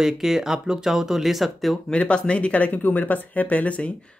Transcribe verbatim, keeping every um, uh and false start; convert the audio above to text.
ए के आप लोग चाहो तो ले सकते हो, मेरे पास नहीं दिखा रहा है क्योंकि वो मेरे पास है पहले से ही।